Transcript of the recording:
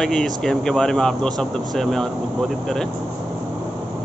कि इस कैंप के बारे में आप दो शब्द से हमें उद्बोधित करें।